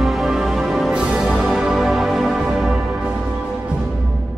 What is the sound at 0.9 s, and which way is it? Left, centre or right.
Music, centre.